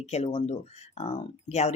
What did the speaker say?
ಕೆಲವೊಂದು ಯಾವ.